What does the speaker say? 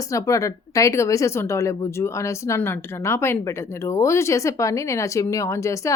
చేసినప్పుడు అట్లా టైట్గా వేసేసి ఉంటావులే బుజ్జు అనేసి నన్ను అంటున్నాను. నా పైన పెట్టేది. నేను రోజు చేసే పని, నేను ఆ చిమ్నీ ఆన్ చేస్తే.